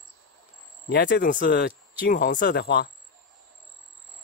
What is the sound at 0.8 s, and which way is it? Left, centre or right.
Speech, left.